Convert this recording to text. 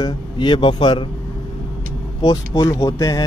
ये buffer push pull होते हैं।